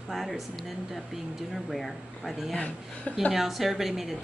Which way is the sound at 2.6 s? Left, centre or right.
Left.